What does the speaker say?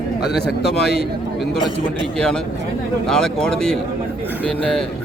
അതിനെ ശക്തമായി പിന്തുണച്ചുകൊണ്ടിരിക്കുകയാണ്. നാളെ കോടതിയിൽ പിന്നെ